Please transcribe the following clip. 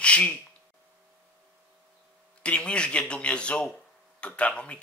Ci trimiși de Dumnezeu, că ca numit.